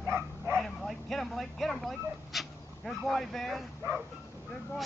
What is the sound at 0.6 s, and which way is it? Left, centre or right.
Vehicle, centre.